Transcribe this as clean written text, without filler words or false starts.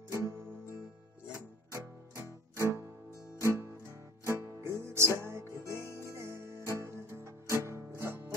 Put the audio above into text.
Yeah. Looks like we made it.